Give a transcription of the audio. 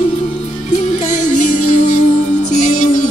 點解要照？